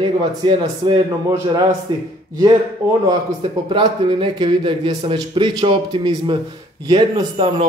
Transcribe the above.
Njegova cijena svejedno može rasti, jer ono, ako ste popratili neke videe gdje sam već pričao o Optimism, jednostavno.